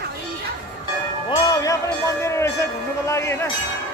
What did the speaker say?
यहाँ पनि मन्दिर रहेछ घुम्नुको लागि होइन।